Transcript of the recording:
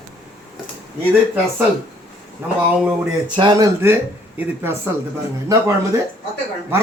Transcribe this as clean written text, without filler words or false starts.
இது ஸ்பெஷல், நம்ம அவங்களுடைய சேனல் இது. இது ஸ்பெஷல். இது பாருங்க, என்ன குழம்பு இது?